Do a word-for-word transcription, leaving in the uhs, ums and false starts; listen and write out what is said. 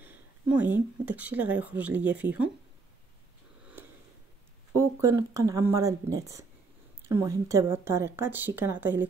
المهم داكشي اللي غيخرج ليا فيهم، وكنبقى نعمر البنات. المهم تابعوا الطريقة، هادشي كنعطيه لكم.